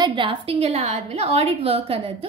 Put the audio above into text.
Drafting ಎಲ್ಲ ಆದಮೇಲೆ audit work ಅನ್ನೋದು.